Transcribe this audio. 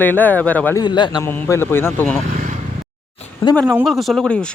வேறு வழி இல்லை, நம்ம மும்பையில் போய் தான் தூங்கணும். அதே மாதிரி நான் உங்களுக்கு சொல்லக்கூடிய விஷயம்.